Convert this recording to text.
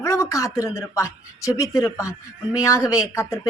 எவ்வளவு காத்திருந்திருப்பார், ஜெபித்திருப்பார். உண்மையாகவே கர்த்தர்.